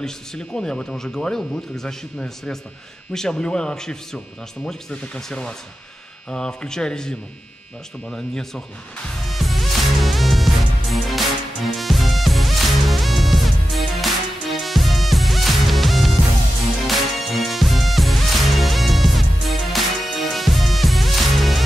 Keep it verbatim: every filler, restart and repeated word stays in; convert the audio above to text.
Количество силикона, я об этом уже говорил, будет как защитное средство. Мы сейчас обливаем вообще все, потому что мотик стоит на консервацию, включая резину, да, чтобы она не сохла.